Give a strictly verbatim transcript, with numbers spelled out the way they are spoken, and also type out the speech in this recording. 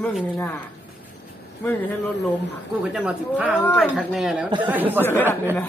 มึงนี่น่ะ มึงให้รถล้ม กูก็จะมาสิบห้ามึงไปคักแน่แล้วมันจะได้บ่ เสียเลยนะ.